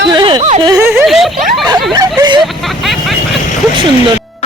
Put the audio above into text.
খুব সুন্দর।